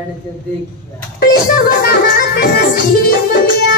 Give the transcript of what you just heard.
देखिया।